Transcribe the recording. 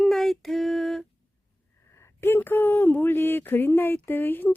나이트 핑크 몰리 그린나이트 흰.